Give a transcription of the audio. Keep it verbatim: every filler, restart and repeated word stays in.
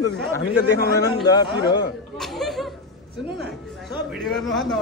हामी त देखाउँदैन नि त पिरो। सुन्नु न, सब भिडियो गर्नु।